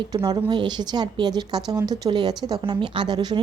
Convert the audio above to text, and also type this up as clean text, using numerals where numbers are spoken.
একটু নরম হয়ে এসেছে আর পেঁয়াজের কাঁচা গন্ধ চলে গেছে, তখন আমি আদা রসুনের